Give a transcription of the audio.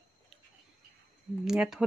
Ia.